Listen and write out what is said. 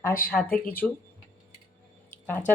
আর সাথে কিছু কাঁচা।